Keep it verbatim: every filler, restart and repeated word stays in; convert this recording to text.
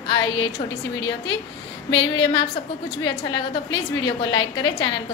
ये छोटी सी वीडियो थी। मेरी वीडियो में आप सबको कुछ भी अच्छा लगा तो प्लीज़ वीडियो को लाइक करें, चैनल को।